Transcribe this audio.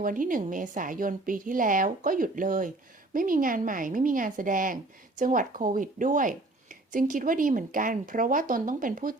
วันที่ 1 เมษายนปีที่แล้วก็หยุดเลย ไม่มีงานใหม่ไม่มีงานแสดง จังหวัดโควิดด้วย จึงคิดว่าดีเหมือนกัน เพราะว่าตนต้องเป็นผู้